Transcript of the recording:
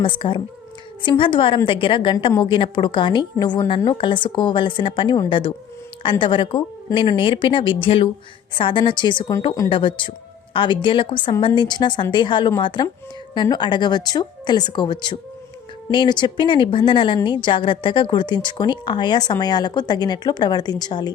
నమస్కారం. సింహద్వారం దగ్గర గంట మోగినప్పుడు కానీ నువ్వు నన్ను కలుసుకోవలసిన పని ఉండదు. అంతవరకు నేను నేర్పిన విద్యలు సాధన చేసుకుంటూ ఉండవచ్చు. ఆ విద్యలకు సంబంధించిన సందేహాలు మాత్రం నన్ను అడగవచ్చు, తెలుసుకోవచ్చు. నేను చెప్పిన నిబంధనలన్నీ జాగ్రత్తగా గుర్తుంచుకొని ఆయా సమయాలకు తగినట్లు ప్రవర్తించాలి.